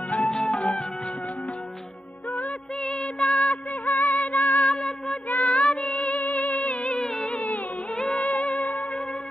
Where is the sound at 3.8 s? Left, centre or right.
Left.